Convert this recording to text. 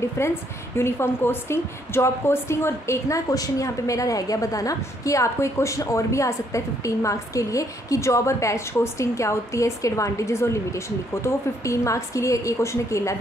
Difference, uniform costing, job costing. और एक ना क्वेश्चन यहाँ पे मेरा रह गया बताना कि आपको एक क्वेश्चन और भी आ सकता है 15 मार्क्स के लिए कि जॉब और बैच कॉस्टिंग क्या होती है, इसके एडवांटेजेस और लिमिटेशन लिखो। तो वो 15 मार्क्स के लिए एक क्वेश्चन अकेला।